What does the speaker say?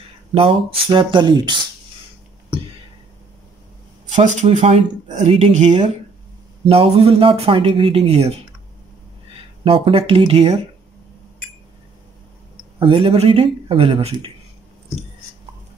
Now swap the leads. First we find reading here. Now we will not find a reading here. Now connect lead here. Available reading, available reading.